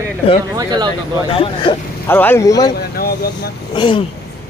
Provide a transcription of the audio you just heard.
હાલો હાલ વિમાન. નવા બ્લોગમાં.